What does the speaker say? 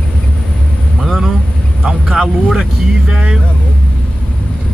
Mano, tá um calor aqui, velho. É louco.